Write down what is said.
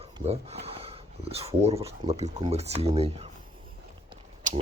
Да? Тобто форвард напівкомерційний.